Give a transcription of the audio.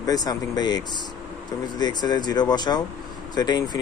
By something by x. তুমি যদি x এর জিরো বসাও, তো এটা ইনফিনিটি।